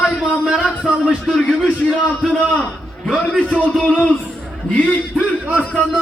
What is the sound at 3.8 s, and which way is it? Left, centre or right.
Music, left.